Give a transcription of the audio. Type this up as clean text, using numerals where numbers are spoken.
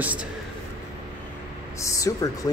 Just super clean.